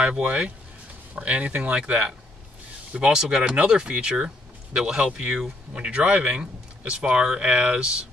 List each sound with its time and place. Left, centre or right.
0.2 s speech: right